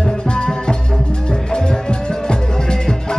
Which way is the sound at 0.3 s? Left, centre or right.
Left.